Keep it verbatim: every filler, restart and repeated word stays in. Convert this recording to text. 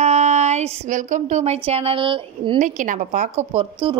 Guys, welcome to my channel. இன்றைக்கி நம்ம பார்க்க போகிறது.